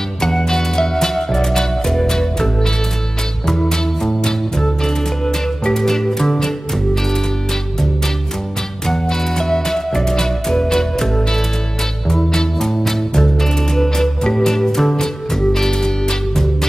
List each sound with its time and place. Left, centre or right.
0.2 s music: centre
8.8 s music: centre
12.1 s music: centre